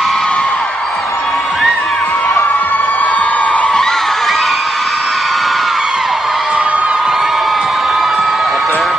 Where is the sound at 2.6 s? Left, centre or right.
Left.